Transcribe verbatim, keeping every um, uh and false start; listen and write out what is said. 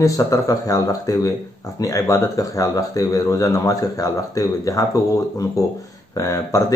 सतर का ख्याल रखते हुए, अपनी इबादत का ख्याल रखते हुए, रोज़ा नमाज का ख्याल रखते हुए, जहाँ पे वो उनको पर्दे।